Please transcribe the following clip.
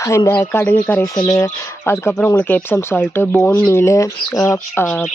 இந்த கடுகு கரைசல், அதுக்கப்புறம் உங்களுக்கு Epsom salt, phone meal.